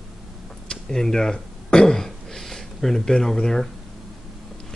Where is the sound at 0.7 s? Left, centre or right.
Centre.